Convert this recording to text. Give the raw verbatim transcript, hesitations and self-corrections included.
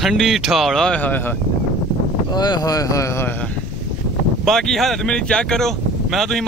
ठंडी ठाड़, हाय हाय हाय हाय हाय हाय हाय। बाकी हालत मेरी चेक करो, मैं तुसीं।